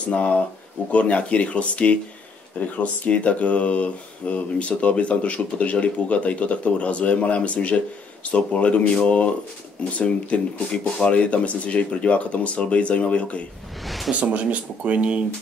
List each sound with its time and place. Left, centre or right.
0.1 s speech: left
13.8 s speech: centre
14.3 s speech: right